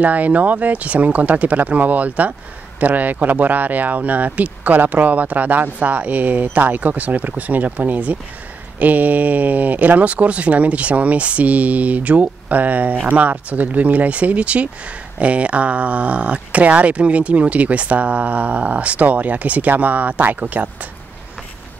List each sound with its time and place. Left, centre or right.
0.0 s speech: right